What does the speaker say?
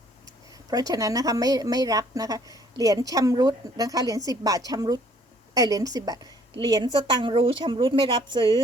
เพราะฉะนั้นนะคะไม่รับนะคะ เหรียญชำรุดนะคะเหรียญ10 บาทชำรุด ไอเหรียญ10 บาท เหรียญสตังค์รูชำรุดไม่รับซื้อ